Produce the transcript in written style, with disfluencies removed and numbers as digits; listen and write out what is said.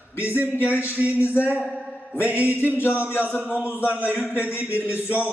Bizim gençliğimize ve eğitim camiasının omuzlarına yüklediği bir misyon.